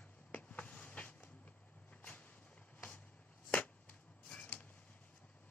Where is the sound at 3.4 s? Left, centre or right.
Left.